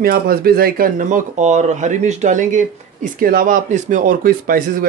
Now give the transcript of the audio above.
में आप हस्बे ज़ायका नमक और हरी मिर्च डालेंगे। इसके अलावा आप इसमें और कोई स्पाइसेस।